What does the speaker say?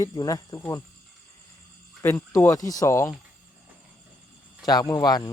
อยู่นะทุกคน เป็นตัวที่สอง จากเมื่อวาน